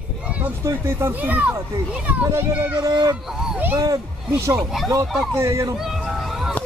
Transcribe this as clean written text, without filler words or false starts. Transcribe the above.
Tam stůj ty, tam stůj Michale, ty. Jedem, jedem, jedem. Ven, Míšo, jo, takhle je jenom.